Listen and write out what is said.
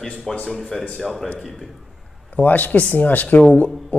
Que isso pode ser um diferencial para a equipe? Eu acho que sim, eu acho que o